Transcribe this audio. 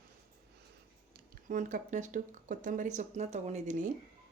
1 ಕಪ್ನಷ್ಟು ಕೊತ್ತಂಬರಿ ಸೊಪ್ಪನ್ನ ತೊಗೊಂಡಿದ್ದೀನಿ.